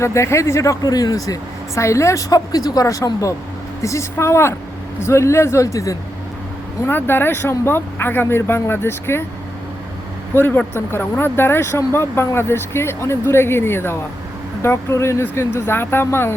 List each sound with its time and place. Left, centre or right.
0.0 s speech: left
0.8 s speech: left
3.8 s speech: left
6.8 s speech: left
10.3 s speech: left